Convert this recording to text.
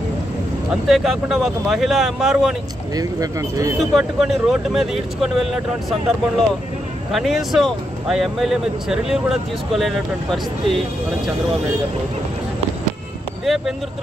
అంతేకాకుండా ఒక మహిళా ఎంఆర్ఓని జుట్టు పట్టుకొని రోడ్డు మీద ఈడ్చుకొని వెళ్ళినటువంటి సందర్భంలో కనీసం ఆ ఎమ్మెల్యే మీద చర్యలు కూడా తీసుకోలేనటువంటి పరిస్థితి మనం చంద్రబాబు నాయుడు గారి ప్రభుత్వం. ఇదే పెందుర్తి.